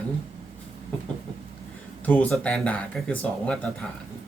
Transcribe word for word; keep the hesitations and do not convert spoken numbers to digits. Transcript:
Two standard ก็คือ สอง มาตรฐาน